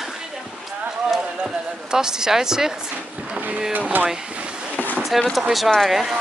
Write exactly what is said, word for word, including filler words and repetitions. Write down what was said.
Fantastisch uitzicht. Heel mooi. Het hebben we toch weer zwaar, hè?